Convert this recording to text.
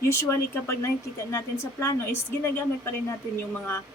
Usually, kapag nakikita natin sa plano is ginagamit pa rin natin yung mga